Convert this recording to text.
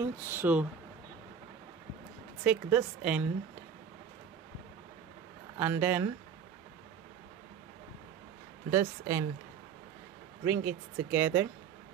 To take this end and then this end, bring it together.